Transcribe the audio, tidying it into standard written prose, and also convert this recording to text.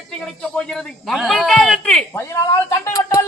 வெற்றி கிடைக்க போகிறது. நம்மளுக்கா வெற்றி. 14 நாள் சண்டை விட்டால்.